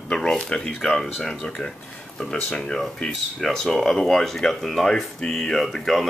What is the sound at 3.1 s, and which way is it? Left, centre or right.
Speech, centre.